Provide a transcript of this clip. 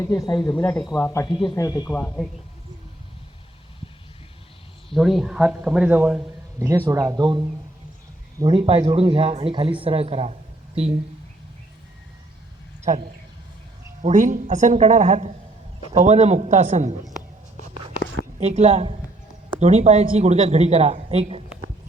स्नायू जमिनीला टेकवा, पाठीचे स्नायू टेकवा. एक. दोन्ही हात कमरेजवळ, ढिले सोडा. दोन. दोन्ही पाय जोडून घ्या आणि खाली सरळ करा. तीन. छान. पुढील आसन करणार आहात पवन मुक्तासन. एकला दोन्ही पायाची गुडघ्यात घडी करा. एक.